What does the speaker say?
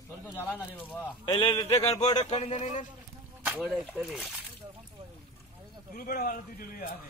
তোর তো জ্বালা না রে বাবা। এই লে টাকার বড় একটা নিন নিন। বড় একটা দে। দূর বড় ভালো তুই চলে।